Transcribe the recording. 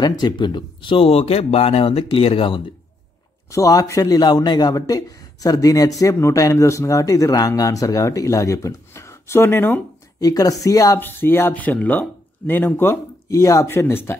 అని చెప్పిండు. So okay, బాగానే ఉంది, క్లియర్గా ఉంది. సో ఆప్షన్లు ఇలా ఉన్నాయి కాబట్టి సార్ దీని హెచ్సిఎఫ్ 108 వస్తుంది కాబట్టి ఇది రాంగ్ ఆన్సర్ కాబట్టి ఇలా చెప్పిండు. సో నేను ఇక్కడ సి ఆప్షన్లో నేను ఇంకో ఈ ఆప్షన్ ఇస్తా.